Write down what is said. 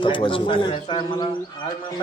तत्वाची होती.